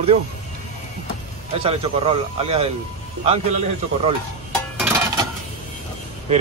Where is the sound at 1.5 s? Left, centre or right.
Centre.